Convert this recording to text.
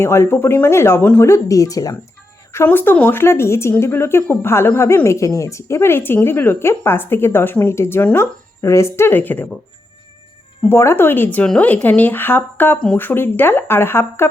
অল্প পরিমাণে লবণ হলুদ দিয়েছিলাম। সমস্ত মশলা দিয়ে চিংড়িগুলোকে খুব ভালোভাবে মেখে নিয়েছি। এবার এই চিংড়িগুলোকে 5 থেকে 10 মিনিটের জন্য রেস্টে রেখে দেব। বড়া তৈরির জন্য এখানে হাফ কাপ মুসুরির ডাল আর হাফ কাপ